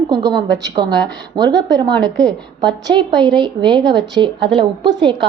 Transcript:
குங்குமம் வச்சுக்கோங்க. முருகப்பெருமானுக்கு பச்சை பயிரை வேக வச்சு அதில் உப்பு சேர்க்காம.